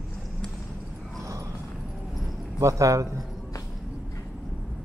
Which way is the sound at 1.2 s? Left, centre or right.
Right.